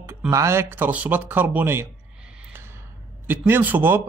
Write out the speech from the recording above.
معاك ترسبات كربونية. اتنين صباب.